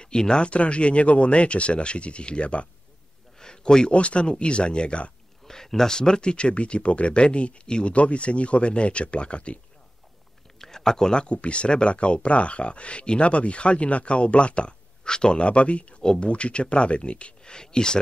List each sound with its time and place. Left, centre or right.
0.0 s speech: centre
0.5 s speech: left
3.3 s speech: centre
5.5 s speech: centre; by 9.6 s left
10.6 s speech: centre